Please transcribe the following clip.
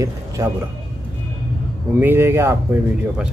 अच्छा बुरा। उम्मीद है कि आपको ये वीडियो पसंद।